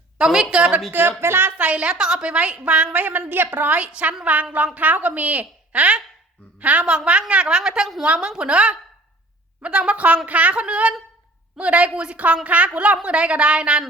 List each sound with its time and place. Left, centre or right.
0.2 s a woman's voice: centre
0.9 s speech: right
1.5 s a woman's voice: right